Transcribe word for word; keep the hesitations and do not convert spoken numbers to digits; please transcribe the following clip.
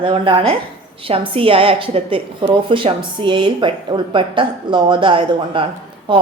അതുകൊണ്ടാണ് ഷംസിയായ അക്ഷരത്തിൽ ഹുറൂഫ് ഷംസിയയിൽ ഉൾപ്പെട്ട ലോദായതുകൊണ്ടാണ്.